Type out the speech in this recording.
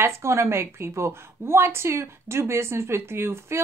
That's going to make people want to do business with you, feel